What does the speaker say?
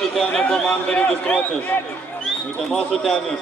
Utenio komanda registruotis. Utenos Utenis.